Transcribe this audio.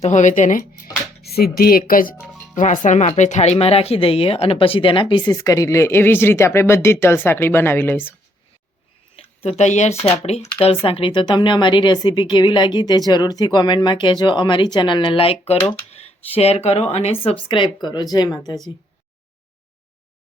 તો હવે તેને સીધી એક જ વાસણમાં આપણે થાળીમાં રાખી દઈએ અને પછી તેના પીસીસ કરી લઈએ. એવી જ રીતે આપણે બધી જ તલસાંકળી બનાવી લઈશું. તો તૈયાર છે આપણી તલસાંકળી. તો તમને અમારી રેસીપી કેવી લાગી તે જરૂરથી કોમેન્ટમાં કહેજો. અમારી ચેનલને લાઇક કરો, શેર કરો અને સબસ્ક્રાઈબ કરો. જય માતાજી.